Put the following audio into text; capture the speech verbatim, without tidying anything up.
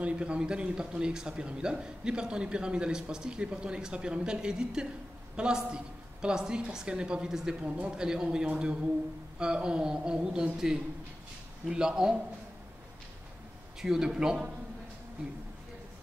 Pyramidale, une hypertonie extrapyramidale. L'hypertonie pyramidale est spastique, l'hypertonie extrapyramidale est dite plastique. Plastique parce qu'elle n'est pas vitesse dépendante, elle est en rayon de roue, euh, en, en roue dentée ولا en tuyau de plomb. Oui.